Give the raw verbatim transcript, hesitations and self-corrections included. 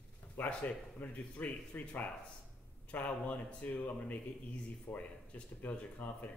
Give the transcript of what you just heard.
Well, actually, I'm gonna do three, three trials. Trial one and two, I'm gonna make it easy for you, just to build your confidence.